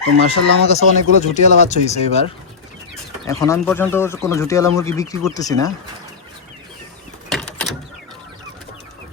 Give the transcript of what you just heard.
তো মার্শাল্লাহ আমার কাছে অনেকগুলো ঝুটিয়ালা বাচ্চা হয়েছে এবার। এখন আমি পর্যন্ত কোনো ঝুটিয়ালা মুরগি বিক্রি করতেছি না।